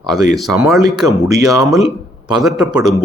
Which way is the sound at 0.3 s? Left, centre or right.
Centre.